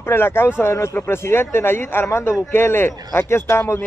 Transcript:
La causa de nuestro presidente Nayib Armando Bukele. Aquí estamos, mi